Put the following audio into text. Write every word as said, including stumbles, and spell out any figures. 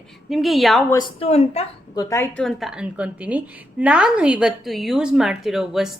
ನಿಮಗೆ ಯಾವ ವಸ್ತು ಅಂತ ಗೊತ್ತಾಯಿತು ಅಂತ ಅಂದ್ಕೊತೀನಿ. ನಾನು ಇವತ್ತು ಯೂಸ್ ಮಾಡ್ತಿರೋ ವಸ್ತು.